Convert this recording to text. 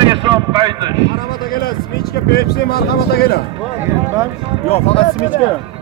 So'm qaytish. Marhamat akalar, smichka, Pepsi, marhamat akalar. Yo'q, faqat smichka.